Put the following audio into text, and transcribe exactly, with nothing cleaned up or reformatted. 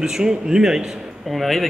Solution numérique. On arrive.